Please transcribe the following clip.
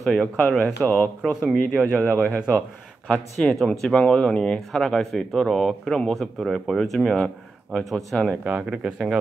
역할을 해서 크로스 미디어 전략을 해서 같이 좀 지방 언론이 살아갈 수 있도록 그런 모습들을 보여주면 좋지 않을까 그렇게 생각.